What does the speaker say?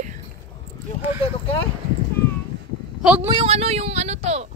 You hold that, okay? Hold mo yung ano to.